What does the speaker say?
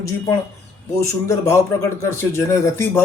પણ બહુ સુંદર ભાવ પ્રકટ કરશે, જેને રતિભાવ.